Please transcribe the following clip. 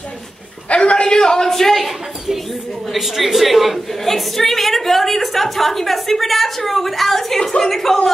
Everybody do the Harlem Shake! Extreme shaking. Extreme inability to stop talking about Supernatural with Alex Hansen and Nicole.